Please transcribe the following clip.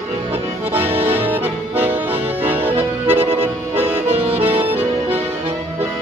(no speech)